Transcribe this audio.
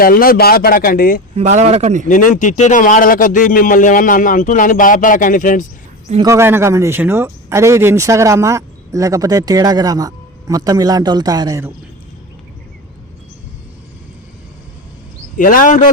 అన్నది బాధపడకండి. బాధపడకండి. నేనేం తిట్టిన మాటల కొద్దీ మిమ్మల్ని ఏమన్నా అంటున్నాను బాధపడకండి ఫ్రెండ్స్. ఇంకొక ఆయన కామెంట్ చేసిండు, అదే ఇది ఇన్స్టాగ్రామా లేకపోతే తేడాగ్రామా, మొత్తం ఇలాంటి వాళ్ళు తయారయ్యారు. ఎలాంటి.